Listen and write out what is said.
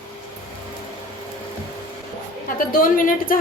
आता 2 मिनिट.